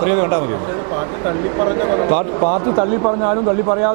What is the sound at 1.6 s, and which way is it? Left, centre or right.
A man's voice, right.